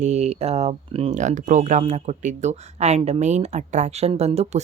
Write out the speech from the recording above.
ಒಂದು ಪ್ರೋಗ್ರಾಮ್ನ ಕೊಟ್ಟಿದ್ದು. And main attraction ಬಂದು.